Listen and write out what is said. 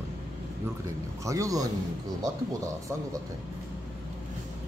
이렇게 돼 있네요. 가격은 그 마트보다 싼 것 같아.